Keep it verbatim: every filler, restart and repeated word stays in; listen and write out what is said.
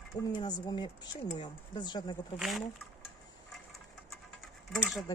U mnie na złomie przyjmują bez żadnego problemu. Bez żadnego.